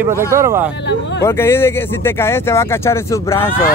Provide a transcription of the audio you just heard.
Protector va. Porque dice que si te caes te va a cachar en sus brazos.